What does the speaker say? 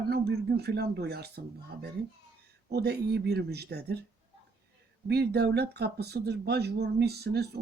Öbür gün filan duyarsın bu haberi. O da iyi bir müjdedir. Bir devlet kapısıdır. Başvurmuşsunuz.